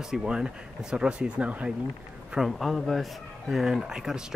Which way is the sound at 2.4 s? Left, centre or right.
Centre.